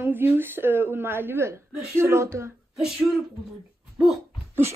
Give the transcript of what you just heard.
Nogle views uden mig alligevel. Så Hvad siger du? lort du er. Hvad siger du, bror, mand? Hvor?